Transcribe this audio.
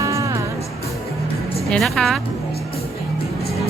เดี๋ยวนะคะ